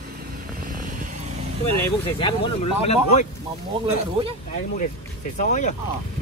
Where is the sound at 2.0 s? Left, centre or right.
Centre.